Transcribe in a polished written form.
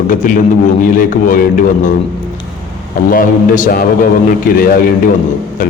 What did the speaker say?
സ്വർഗത്തിൽ നിന്ന് ഭൂമിയിലേക്ക് പോകേണ്ടി വന്നതും അള്ളാഹുവിന്റെ ശാപകോപങ്ങൾക്ക് ഇരയാകേണ്ടി വന്നതും.